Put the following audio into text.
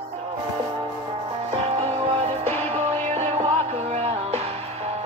Blue are the people here that walk around.